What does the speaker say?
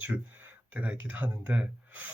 줄 때가 있기도 하는데.